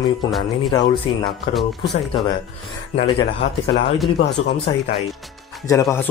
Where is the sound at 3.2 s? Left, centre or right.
Left.